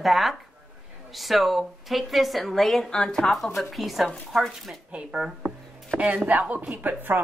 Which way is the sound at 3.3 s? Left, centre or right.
Centre.